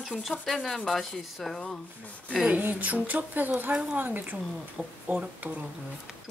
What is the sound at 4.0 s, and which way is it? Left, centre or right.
Speech, right.